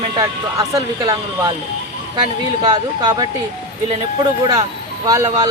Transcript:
మెంటాలిటీతో అసలు వికలాంగులు వాళ్ళు, కానీ వీళ్ళు కాదు. కాబట్టి వీళ్ళని ఎప్పుడు కూడా వాళ్ళ వాళ్ళ.